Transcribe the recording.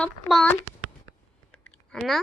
번. 하나.